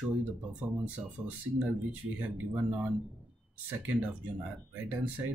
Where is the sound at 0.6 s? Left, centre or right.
Right.